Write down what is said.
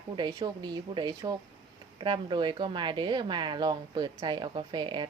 ผู้ใดโชคดี ผู้ใดโชค ร่ำรวยก็มาเด้อมาลองเปิดใจเอากาแฟแอด